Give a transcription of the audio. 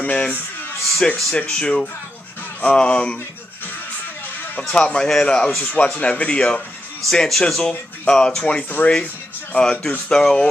Man, sick, sick shoe. Off the top of my head, I was just watching that video. San Chisel, 23. Dude's thorough.